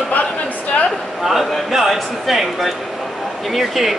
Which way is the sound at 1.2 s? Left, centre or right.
Centre.